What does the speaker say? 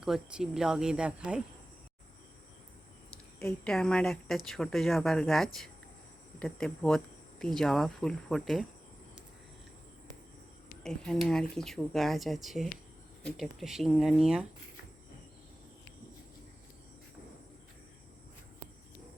করছি ব্লগে দেখাই। এইটা আমার একটা ছোট জবার গাছ, এটাতে ভর্তি জবা ফুল ফোটে। এখানে আর কিছু গাছ আছে। এটা একটা সিঙ্গানিয়া।